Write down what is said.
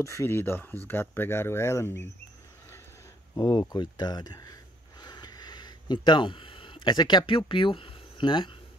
Ferida, ó. Os gatos pegaram ela, menino. Ô, coitada. Então, essa aqui é a Piu Piu, né?